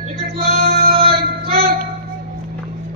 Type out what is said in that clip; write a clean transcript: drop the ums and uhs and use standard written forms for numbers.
Picket line.